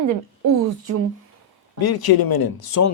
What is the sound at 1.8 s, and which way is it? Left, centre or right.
Speech, left.